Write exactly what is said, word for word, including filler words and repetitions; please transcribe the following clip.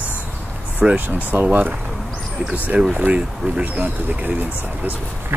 Fresh and salt water, because every river is going to the Caribbean side this way.